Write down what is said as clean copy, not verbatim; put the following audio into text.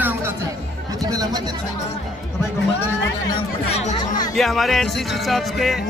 ये हमारे NCC church के।